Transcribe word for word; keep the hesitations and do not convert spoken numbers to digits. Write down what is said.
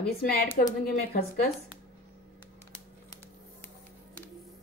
अब इसमें ऐड कर दूंगी मैं खसखस।